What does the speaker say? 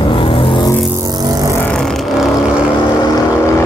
(no speech)